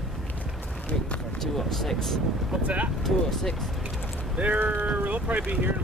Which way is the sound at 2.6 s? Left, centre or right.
Right.